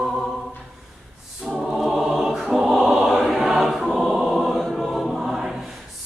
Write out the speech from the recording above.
So core a cor ormai.